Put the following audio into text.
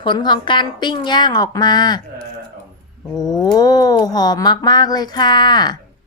ผลของการปิ้งย่างออกมา โอ้หอมมากๆเลยค่ะ